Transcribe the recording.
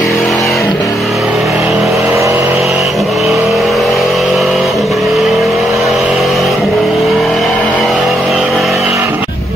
(no speech)